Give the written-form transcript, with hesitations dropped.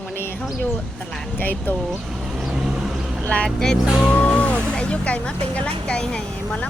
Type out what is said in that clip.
วันนี้เฮาอยู่ตลาดใจโต ตลาดใจโตผู้ใดอยู่ไกลมาเป็นกำลังใจให้หมอลำ